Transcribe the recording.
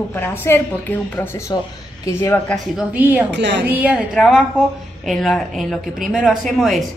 Para hacer, porque es un proceso que lleva casi 2 días o 3 días de trabajo. En lo que primero hacemos es